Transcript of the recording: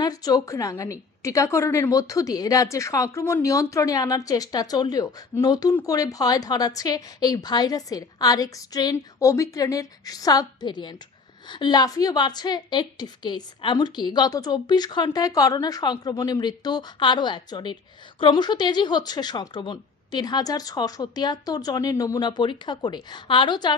চোখ রাঙানি। টিকাকরণের মধ্য দিয়ে রাজ্যে সংক্রমণ নিয়ন্ত্রণে আনার চেষ্টা চললেও নতুন করে ভয় ধরাচ্ছে এই ভাইরাসের আরেক স্ট্রেন ওমিক্রনের সাব ভেরিয়েন্ট। লাফিয়ে বাড়ছে অ্যাক্টিভ কেস। এমনকি গত 24 ঘন্টায় করোনা সংক্রমণে মৃত্যু আরও একজনের। ক্রমশ তেজি হচ্ছে সংক্রমণ। 3673 জনের নমুনা পরীক্ষা করে আরও 4।